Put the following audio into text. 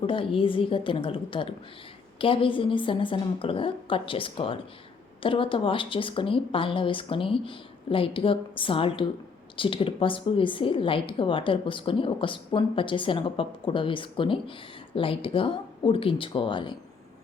కూడా ఈజీగా తినగలుగుతారు. క్యాబేజీని సన్న సన్న ముక్కలుగా కట్ చేసుకోవాలి. తర్వాత వాష్ చేసుకొని పాన్లో వేసుకొని లైట్గా సాల్ట్, చిటికెడు పసుపు వేసి లైట్గా వాటర్ పోసుకొని ఒక స్పూన్ పచ్చిశనగపప్పు కూడా వేసుకొని లైట్గా ఉడికించుకోవాలి.